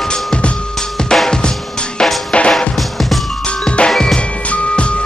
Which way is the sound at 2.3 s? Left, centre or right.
Left.